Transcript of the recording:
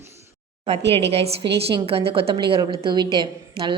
Chapati ready guys. ஃபினிஷிங்க்கு வந்து கொத்தமல்லி கருவேப்பிலை தூவிட்டு நல்லா.